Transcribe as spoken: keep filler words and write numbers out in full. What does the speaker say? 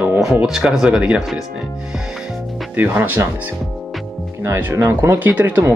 お力添えができなくてですね。っていう話なんですよ。機内銃。なんかこの聞いてる人も。